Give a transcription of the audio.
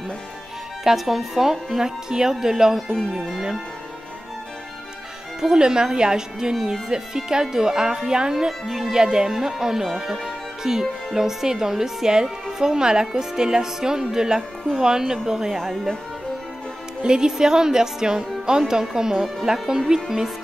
Quatre enfants naquirent de leur union. Pour le mariage, Dionyse fit cadeau à Ariane d'un diadème en or qui, lancé dans le ciel, forma la constellation de la couronne boréale. Les différentes versions ont en commun la conduite.